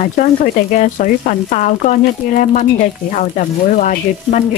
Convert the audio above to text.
將佢哋嘅水分爆乾一啲咧，燜嘅時候就唔會話越燜越